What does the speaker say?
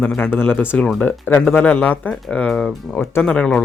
തന്നെ രണ്ട് നില ബസ്സുകളുണ്ട്. രണ്ട് നില അല്ലാത്ത ഒറ്റ നിലകളുള്ള.